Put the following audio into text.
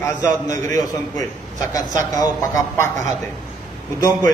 आझाद नगरी वचोन पळय, चाका चाका पाका पाक आहा ते मुद्दम पळय.